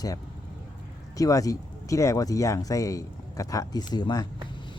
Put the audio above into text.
ซ่บ ที่แรกว่าสิย่างใส่ไอ้กระทะที่ซื้อมา